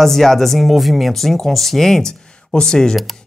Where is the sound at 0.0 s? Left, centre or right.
Centre.